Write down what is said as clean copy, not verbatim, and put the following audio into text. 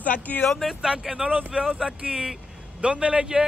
Aquí, ¿dónde están? Que no los veo aquí. ¿Dónde le llego?